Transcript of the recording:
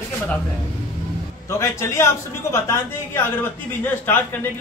बताते हैं। तो गाइस चलिए आप सभी को बताते हैं कि अगरबत्ती बिजनेस स्टार्ट करने के लिए।